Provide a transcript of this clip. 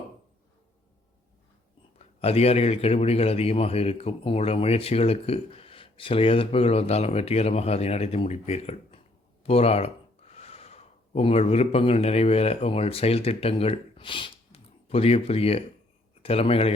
அதிகாரிகள் கெடுபிடிகள் அதிகமாக இருக்கும். உங்களுடைய முயற்சிகளுக்கு சில எதிர்ப்புகள் வந்தாலும் வெற்றிகரமாக அதை நடத்தி முடிப்பீர்கள். பூராடம், உங்கள் விருப்பங்கள் நிறைவேற உங்கள் செயல் திட்டங்கள் புதிய புதிய திறமைகளை.